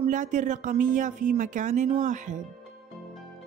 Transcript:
العملات الرقمية في مكان واحد.